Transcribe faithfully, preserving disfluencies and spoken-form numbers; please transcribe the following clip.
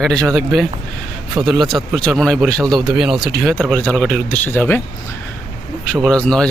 হিসেবে থাকবে ফতুল্লা, চাঁদপুর, চরমোনাই, বরিশাল, দবদবিয়া, নলছিটি হয়ে তারপরে ঝালকাঠির উদ্দেশ্যে যাবে। শুভরাজ নয়।